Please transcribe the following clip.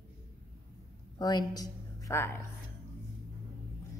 0.5.